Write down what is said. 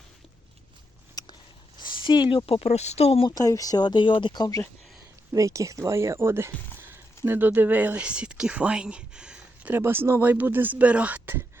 З сіллю по-простому, та й все. Де йодика вже, яких два є, оде не додивились, такі файні. Треба знову й буде збирати.